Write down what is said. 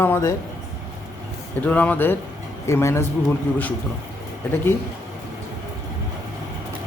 আমাদের এ minus B whole কিউবের সূত্র। এটা কি?